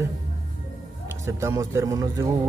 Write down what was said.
Aceptamos términos de Google.